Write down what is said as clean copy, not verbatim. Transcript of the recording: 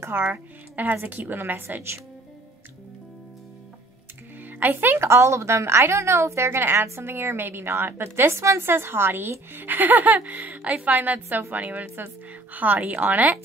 Car that has a cute little message. I think all of them, I don't know if they're going to add something here, maybe not, but this one says hottie. I find that so funny when it says hottie on it.